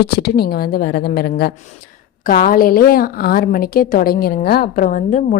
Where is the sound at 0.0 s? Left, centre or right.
Left.